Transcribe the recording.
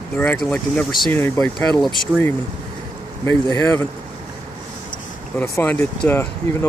They're acting like they've never seen anybody paddle upstream, and maybe they haven't. But I find it, even though